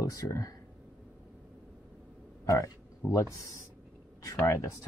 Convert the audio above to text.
Closer. All right, let's try this.